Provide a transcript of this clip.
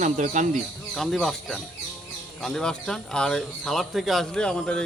নামতে হবে Kandi. Kandi bus stand, Kandi bus stand. আর সালার থেকে আসলে আমাদের।